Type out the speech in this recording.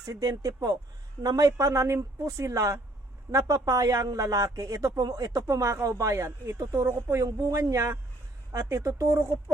Residente po na may pananim po sila na papayang lalaki. Ito po mga kaubayan. Ituturo ko po yung bunga niya at ituturo ko po.